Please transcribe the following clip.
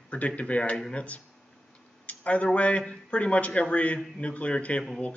Predictive AI units. Either way, pretty much every nuclear-capable